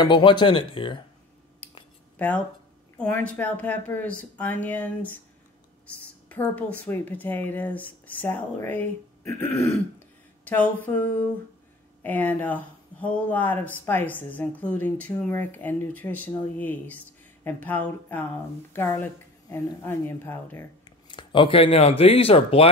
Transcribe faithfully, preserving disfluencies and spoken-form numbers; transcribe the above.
But what's in it, dear? Bell, orange bell peppers, onions, purple sweet potatoes, celery, tofu, and a whole lot of spices, including turmeric and nutritional yeast, and powder, um, garlic and onion powder. Okay, now these are black.